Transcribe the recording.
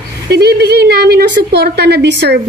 Ibibigay namin ang suporta na deserve.